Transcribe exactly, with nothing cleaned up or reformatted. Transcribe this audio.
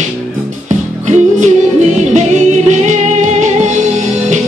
Cruise with me, baby.